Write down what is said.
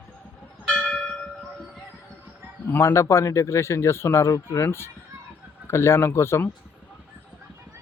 మండపాన్ని డెకరేషన్ చేస్తున్నారు ఫ్రెండ్స్ కళ్యాణం కోసం.